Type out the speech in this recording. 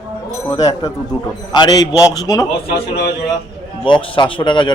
কোনোটা একটা দুটো। আর এই বক্সগুলো? 400 টাকা জোড়া। বক্স 400 টাকা জোড়া।